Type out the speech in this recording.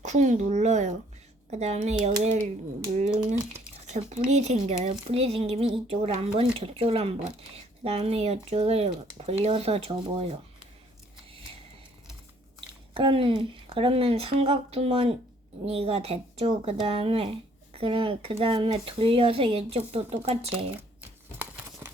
쿵 눌러요. 그 다음에 여기를 누르면 이렇게 뿔이 생겨요. 뿔이 생기면 이쪽으로 한번, 저쪽으로 한번. 그 다음에 이쪽을 벌려서 접어요. 그러면 삼각주머니가 됐죠. 그 다음에 돌려서 이쪽도 똑같이 해요.